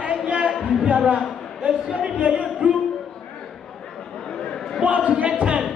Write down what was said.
Ɛnyɛ biribiara. Nsuo no deɛ yɛ 10, malt yɛ 10.